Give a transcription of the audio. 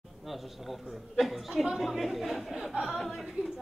No, it's just the whole crew. It was on vacation. Oh, like.